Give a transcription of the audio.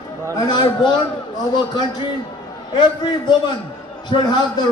And I want our country, every woman should have the